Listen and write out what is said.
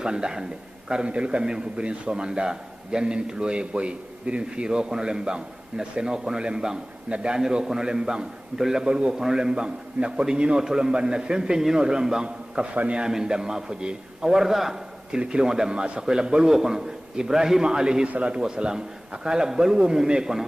Fanda hande karum tel kam min fu birin somanda jannin tuloye boy birin firo kono lem bang na seno kono lem bang na daniro kono lem bang ntolla baluwo kono lem bang na kodi ñino to lem bang na fen fen ñino to lem bang ka faniya men damma foje a warta til kiliŋo damma sako la baluwo kono. Ibrahima alayhi salatu wasalam akala baluwo mume kono.